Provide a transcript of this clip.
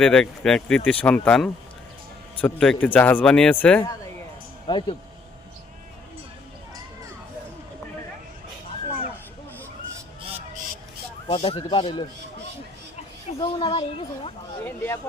এক কৃতি সন্তান ছোট্ট একটি জাহাজ বানিয়েছে। পদ্মা সেতু পার হইলো। যমুনা বাড়ি গেছে।